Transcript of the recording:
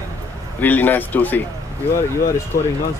Really nice to see. You are scoring non.